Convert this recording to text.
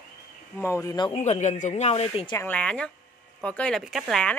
Màu thì nó cũng gần gần giống nhau đây, tình trạng lá nhá. Có cây là bị cắt lá này.